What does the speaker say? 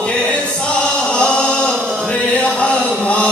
के सहारे।